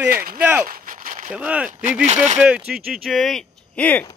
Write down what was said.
Here, no! Come on, beep, beep, beep, beep, chee, chee, chee. Here.